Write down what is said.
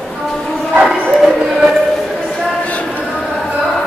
Donc aujourd'hui, c'est une spéciale.